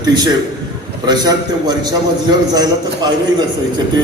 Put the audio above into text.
अतिशय प्रशांत, ते वरच्या मजल्यावर जायला तर पायऱ्याही नसायच्या ते.